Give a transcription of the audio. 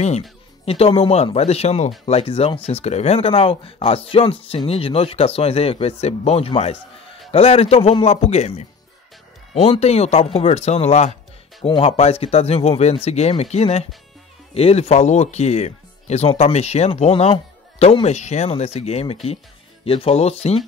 Então, meu mano, vai deixando o likezão, se inscrevendo no canal, aciona o sininho de notificações aí, que vai ser bom demais. Galera, então vamos lá pro game. Ontem eu tava conversando lá com um rapaz que tá desenvolvendo esse game aqui, né? Ele falou que eles vão estar mexendo, vão não, estão mexendo nesse game aqui. E ele falou sim.